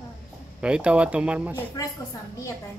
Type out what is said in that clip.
Ahorita voy a tomar más. Y el fresco sandía también.